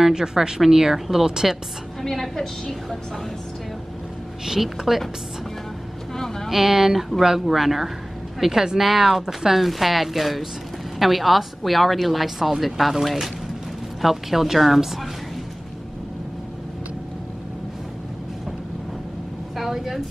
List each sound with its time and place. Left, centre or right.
0.0 s speech: right
2.0 s a woman's voice: centre
4.6 s speech: centre
6.1 s speech: centre
6.5 s a woman's voice: centre
9.2 s speech: centre
9.6 s a woman's voice: centre
19.5 s a sound: centre